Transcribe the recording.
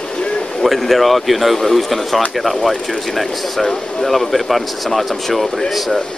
when they're arguing over who's going to try and get that white jersey next. So they'll have a bit of banter tonight, I'm sure, but it's